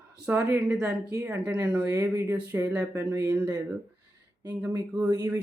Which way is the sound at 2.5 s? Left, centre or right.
Right.